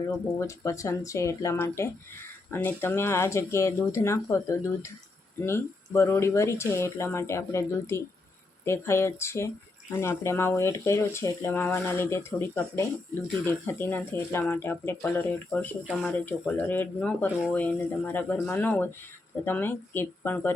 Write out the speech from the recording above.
હલવો બહુ જ પસંદ છે એટલા માટે. અને તમે આ જગ્યાએ દૂધ નાખો તો દૂધની બરોડી વરી જાય, એટલા માટે આપણે દૂધી દેખાય જ છે. અને આપણે માવો એડ કર્યો છે એટલે માવાના લીધે થોડીક આપણે દૂધી દેખાતી નથી, એટલા માટે આપણે કલર એડ કરશું. તમારે જો કલર એડ ન કરવો હોય અને તમારા ઘરમાં ન હોય તો તમે સ્કીપ પણ કરી.